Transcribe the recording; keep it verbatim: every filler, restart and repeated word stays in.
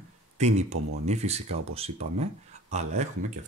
την υπομονή φυσικά όπως είπαμε, αλλά έχουμε και